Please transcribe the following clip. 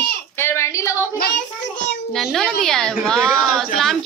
Hair band ही लगाओ फिर। नन्नू ने दिया है, वाह सलाम।